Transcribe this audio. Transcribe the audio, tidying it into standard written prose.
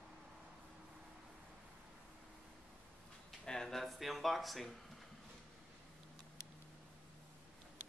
And that's the unboxing.